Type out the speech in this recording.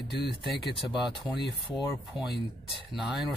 Do think it's about 24.9 or